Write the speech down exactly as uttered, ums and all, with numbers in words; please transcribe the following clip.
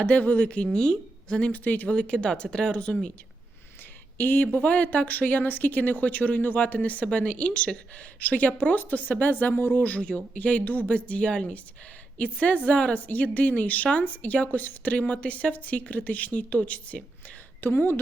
А де велике ні, за ним стоїть велике да, це треба розуміти. І буває так, що я наскільки не хочу руйнувати ні себе, ні інших, що я просто себе заморожую, я йду в бездіяльність. І це зараз єдиний шанс якось втриматися в цій критичній точці. Тому